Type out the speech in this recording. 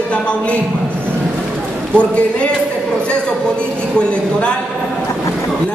Tamaulipas, porque en este proceso político electoral la